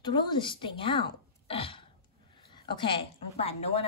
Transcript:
Throw this thing out. Ugh. Okay, I'm glad no one